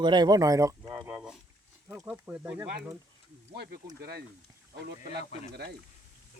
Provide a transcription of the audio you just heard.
ก็ได้บ่หน่อยดอก บ่บ่บ่ เขาเปิดได้ยังถนน ห้วยไปคุณก็ได้นี่เอารถไปลัดคุณก็ได้